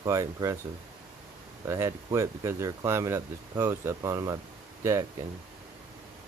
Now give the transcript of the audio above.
Quite impressive. But I had to quit because they were climbing up this post up onto my deck and.